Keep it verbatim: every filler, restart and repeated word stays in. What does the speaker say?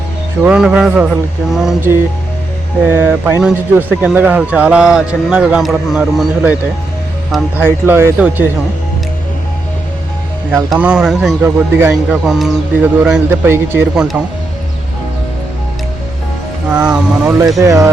చూడండి ఫ్రెండ్స్, అసలు కింద నుంచి ఏ, పైనుంచి చూస్తే కిందకి అసలు చాలా చిన్నగా కనపడుతున్నారు మనుషులు అయితే. అంత హైట్లో అయితే వచ్చేసాం. వెళ్తున్నాం ఫ్రెండ్స్, ఇంకా కొద్దిగా ఇంకా కొద్దిగా దూరం వెళ్తే పైకి చేరుకుంటాం. మనోళ్ళు అయితే.